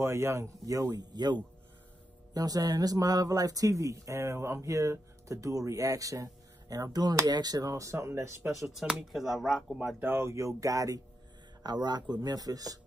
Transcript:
Boy Young Yoey Yo. You know what I'm saying? This is My Other Life TV, and I'm here to do a reaction. And I'm doing a reaction on something that's special to me because I rock with my dog, Yo Gotti. I rock with Memphis.